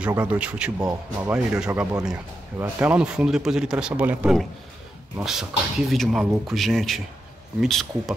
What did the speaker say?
Jogador de futebol. Lá vai ele jogar a bolinha. Ele vai até lá no fundo, depois ele traz essa bolinha pra mim. Nossa, cara, que vídeo maluco, gente. Me desculpa.